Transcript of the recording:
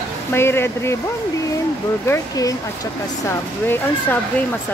May Red Ribbon din, Burger King, at saka Subway. Ang Subway masarap.